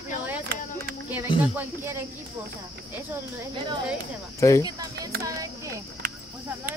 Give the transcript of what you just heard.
Eso, que venga cualquier equipo, o sea, eso es lo que usted dice, va. Sí. Que también sabe que, o sea, no.